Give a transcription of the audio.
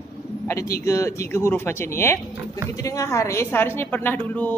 Ada tiga huruf macam ni eh. Kita dengar Haris. Haris ni pernah dulu.